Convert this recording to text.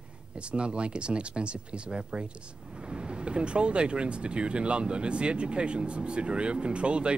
It's not like it's an expensive piece of apparatus. The Control Data Institute in London is the education subsidiary of Control Data.